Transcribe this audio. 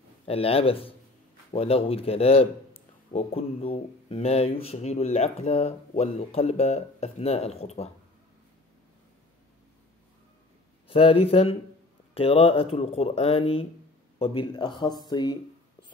العبث ولغو الكلام وكل ما يشغل العقل والقلب أثناء الخطبة. ثالثا، قراءة القرآن وبالأخص.